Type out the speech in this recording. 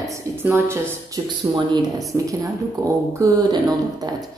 It's not just Chuks money that's making her look all good and all of that.